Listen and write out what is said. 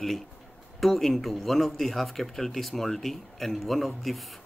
2 into one of the half capital T small t and one of the